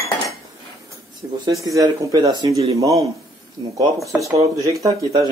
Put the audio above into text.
Se vocês quiserem com um pedacinho de limão no copo, vocês colocam do jeito que tá aqui, tá, gente?